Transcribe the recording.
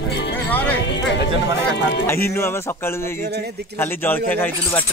ଖାଇନୁ ଆମେ ସକାଳୁ କିଛି, ଖାଲି ଜଳଖିଆ ଖାଇଥିଲୁ ବାଟରେ।